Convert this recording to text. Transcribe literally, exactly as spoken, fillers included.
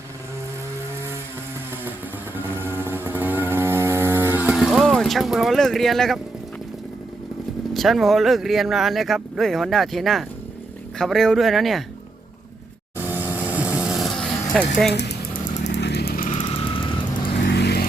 โอ้ช่างพอเลิกเรียนแล้วครับ ช่างพอเลิกเรียนนานแล้วครับ ด้วย Honda เทน่า ขับเร็วด้วยนะเนี่ย เก่ง